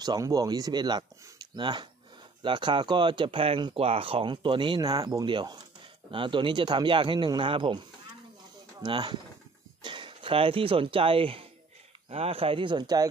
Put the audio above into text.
12 บ่วง 21 หลักนะ ราคาก็จะแพงกว่าของตัวนี้นะฮะบ่วงเดียว นะตัวนี้จะทำยากนิดนึงนะครับผม นะ ใครที่สนใจ นะใครที่สนใจ